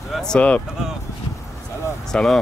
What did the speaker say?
What's up? Hello. سلام.